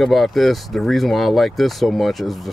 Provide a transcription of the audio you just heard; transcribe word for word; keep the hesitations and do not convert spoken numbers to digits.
About this, the reason why I like this so much is the